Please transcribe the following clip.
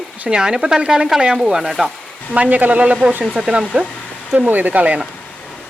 പക്ഷെ ഞാനിപ്പോൾ തൽക്കാലം കളയാൻ പോവാണ് കേട്ടോ. മഞ്ഞ കളറിലുള്ള പോർഷൻസൊക്കെ നമുക്ക് റിമൂവ് ചെയ്ത് കളയണം.